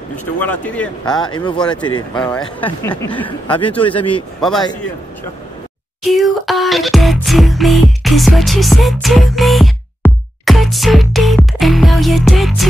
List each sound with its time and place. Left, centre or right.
0.1 s speech: centre
2.1 s speech: centre
4.4 s speech: centre
6.1 s music: centre